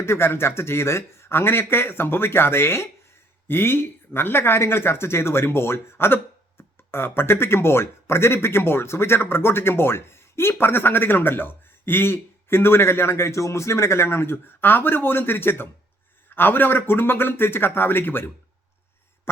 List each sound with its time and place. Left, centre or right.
0.0 s a man's voice: left